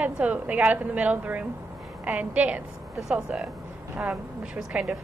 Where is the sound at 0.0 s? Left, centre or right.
Centre.